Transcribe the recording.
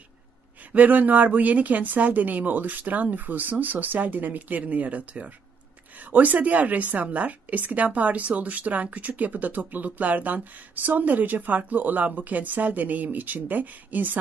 Ve Renoir bu yeni kentsel deneyimi oluşturan nüfusun sosyal dinamiklerini yaratıyor. Oysa diğer ressamlar, eskiden Paris'i oluşturan küçük yapıda topluluklardan son derece farklı olan bu kentsel deneyim içinde insan